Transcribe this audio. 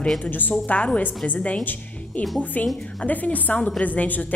De soltar o ex-presidente e, por fim, a definição do presidente do